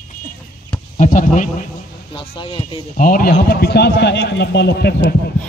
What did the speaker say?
अच्छा थ्रोइंग और यहाँ पर विकास का एक लंबा लेफ्ट शॉट।